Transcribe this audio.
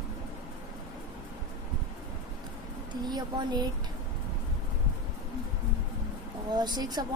3/8 और 6।